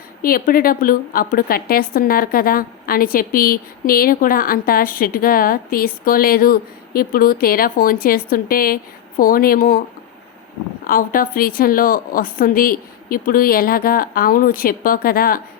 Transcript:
ఎప్పుడు డబ్బులు అప్పుడు కట్టేస్తున్నారు కదా అని చెప్పి నేను కూడా అంత స్ట్రిక్ట్గా తీసుకోలేదు. ఇప్పుడు తీరా ఫోన్ చేస్తుంటే ఫోన్ ఏమో అవుట్ ఆఫ్ రీచన్లో వస్తుంది. ఇప్పుడు ఎలాగా? అవును చెప్పావు కదా.